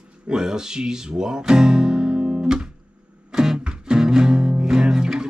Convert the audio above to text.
Well, she's walking, yeah, through the